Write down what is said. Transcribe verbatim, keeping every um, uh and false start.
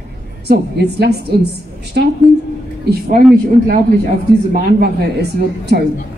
So, jetzt lasst uns starten. Ich freue mich unglaublich auf diese Mahnwache. Es wird toll.